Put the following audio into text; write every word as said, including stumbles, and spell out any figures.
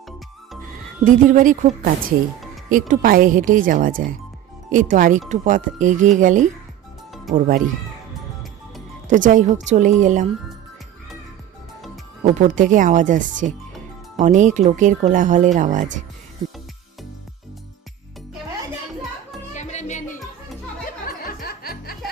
দিদির বাড়ি খুব কাছেই, একটু পায়ে হেঁটেই যাওয়া যায়। এই তো আর একটু পথ এগিয়ে গেলেই ওর বাড়ি। তো যাই হোক, চলেই এলাম। ওপর থেকে আওয়াজ আসছে, অনেক লোকের কোলাহলের আওয়াজ।